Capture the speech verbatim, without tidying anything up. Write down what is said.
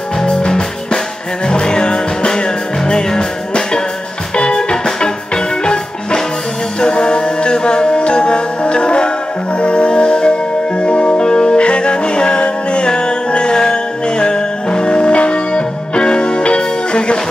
해는 리얼 리얼 리얼 리얼 그냥 뚜벅 뚜벅 뚜벅 뚜벅 해가 리얼 리얼 리얼 리얼 그게.